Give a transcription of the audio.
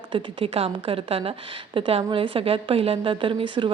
तिथे काम करताना. तर त्यामुळे सगळ्यात पहिल्यांदा तर मी सुरुवात.